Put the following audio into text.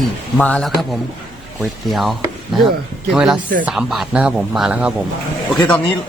มาแล้วครับผมก๋วยเตี๋ยวนะครับถ้วยละ 3 บาทนะครับผมมาแล้วครับผม โอเค ตอนนี้